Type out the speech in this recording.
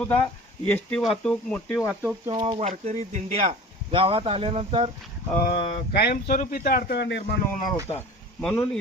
सुद्धा ST वाहतूक, मोठी वाहतूक किंवा वारकरी दिंड्या गावात आल्यानंतर कायमस्वरूपी इथं अडथळा निर्माण होणार होता. म्हणून.